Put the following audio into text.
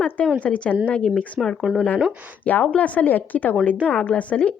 ಮತ್ತೆ ಒಂದ್ಸರಿ ಚೆನ್ನಾಗಿ ಮಿಕ್ಸ್ ಮಾಡಿಕೊಂಡು ನಾನು ಯಾವ ಗ್ಲಾಸಲ್ಲಿ ಅಕ್ಕಿ ತಗೊಂಡಿದ್ದು ಆ ಗ್ಲಾಸಲ್ಲಿ.